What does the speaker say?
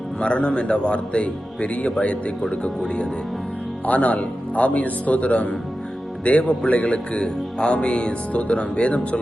மரணம் என்ற வார்த்தை பெரிய பயத்தை கொடுக்கக்கூடியது. ஆனால் ஆமென் ஸ்தோத்திரம், தேவ பிள்ளைகளுக்கு ஆமென் ஸ்தோத்திரம், வேதம்.